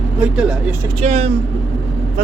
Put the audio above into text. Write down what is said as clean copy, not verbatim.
No i tyle. Jeszcze chciałem